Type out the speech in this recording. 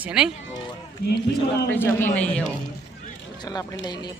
છે નહીં? ચલો, આપણે જમી લઈએ આવો. ચલો, આપણે લઈ લઈએ.